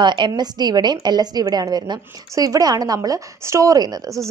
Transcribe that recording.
MSD ഇവിടെയും LSD ഇവിടെയാണ് വരുന്നത്. സോ ഇവിടെയാണ് നമ്മൾ സ്റ്റോർ ചെയ്യുന്നത്. സോ